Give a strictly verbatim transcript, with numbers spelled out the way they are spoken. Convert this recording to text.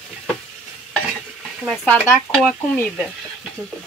Começar a dar cor à comida.